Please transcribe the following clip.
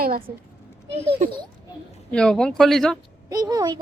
આવ્યા છે. એવો પંખો લીધો. તે હું.